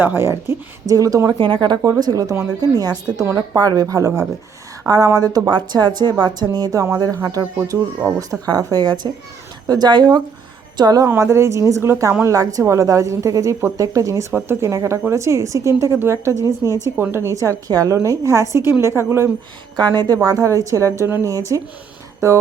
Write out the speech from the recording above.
হয় আর কি, যেগুলো তোমরা কেনাকাটা করবে সেগুলো তোমাদেরকে নিয়ে আসতে তোমরা পারবে ভালোভাবে। আর আমাদের তো বাচ্চা আছে, বাচ্চা নিয়ে তো আমাদের হাঁটার প্রচুর অবস্থা খারাপ হয়ে গেছে। তো যাই হোক, চলো আমাদের এই জিনিসগুলো কেমন লাগছে বলো। দার্জিলিং থেকে যেই প্রত্যেকটা জিনিসপত্র কেনাকাটা করেছি, সিকিম থেকে দু একটা জিনিস নিয়েছি, কোনটা নিয়েছি আর খেয়ালও নেই। হ্যাঁ, সিকিম লেখাগুলো কানেতে বাঁধার ওই ছেলের জন্য নিয়েছি। তো।